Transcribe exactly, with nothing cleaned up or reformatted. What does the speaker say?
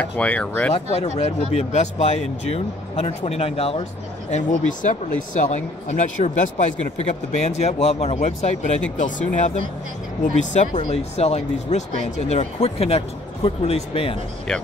White or red? Black, white, or red will be in Best Buy in June, one hundred twenty-nine dollars, and we'll be separately selling. I'm not sure Best Buy is gonna pick up the bands yet. We'll have them on our website, but I think they'll soon have them. We'll be separately selling these wristbands, and they're a quick connect, quick release band. Yep.